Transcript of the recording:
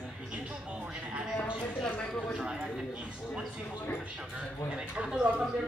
Into a bowl, we're going to add 2 teaspoons of dry active yeast, 1 tablespoon of sugar, and a Ahorita lo voy a cambiar.